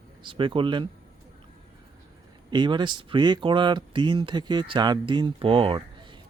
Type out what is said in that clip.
Spray করলেন। এইবারে spray করার 3 থেকে 4 দিন পর।